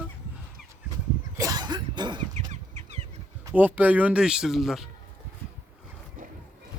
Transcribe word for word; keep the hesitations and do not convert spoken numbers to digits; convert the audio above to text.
Oh be, yön değiştirdiler.